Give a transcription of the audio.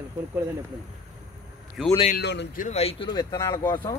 కొనుక్కోలేదండి ఎప్పుడు. క్యూ లైన్లో నుంచి రైతులు విత్తనాల కోసం.